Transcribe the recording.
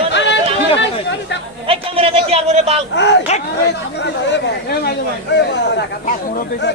এই ক্যামেরা দেখি আর ওরে বাল।